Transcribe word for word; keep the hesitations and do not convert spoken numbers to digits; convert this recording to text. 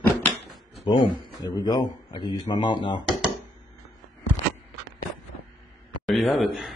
Boom, there we go. I can use my mount now. There you have it.